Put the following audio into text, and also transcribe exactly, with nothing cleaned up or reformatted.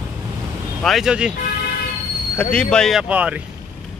आई जाओ जी खतीब भाई आप आ रही।